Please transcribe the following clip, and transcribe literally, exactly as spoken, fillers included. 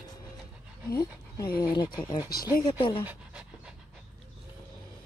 Ja, ga je lekker ergens liggen, Bella.